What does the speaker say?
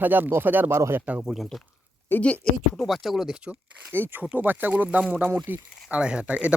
10,000, 12,000 টাকা পর্যন্ত। এই যে এই ছোটো বাচ্চাগুলো দেখছো, এই ছোটো বাচ্চাগুলোর দাম মোটামুটি 2,500 টাকা। এটা।